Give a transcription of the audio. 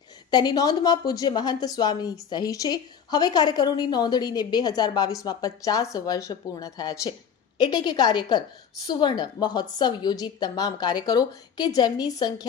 તેની નોંધમાં પૂજ્ય મહંત સ્વામીની સહી છે. હવે કાર્યકરોની નોંધણીને 2022માં 50 વર્ષ પૂર્ણ થયા છે, એટલે કે કાર્યકર સુવર્ણ મહોત્સવ યોજી તમામ કાર્યકરો કે જેમની સંખ્યા